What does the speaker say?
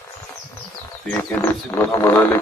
ते एके दिवशी मला म्हणाले.